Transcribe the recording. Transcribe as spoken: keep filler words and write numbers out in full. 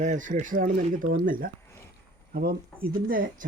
സുരക്ഷിതമാണെന്ന് എനിക്ക് തോന്നുന്നില്ല. അപ്പം ഇതിന്റെ.